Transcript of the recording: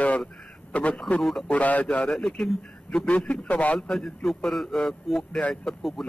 और तमस्खुर उड़ाया जा रहा है। लेकिन जो बेसिक सवाल था जिसके ऊपर कोर्ट ने आईसप को बुलाया।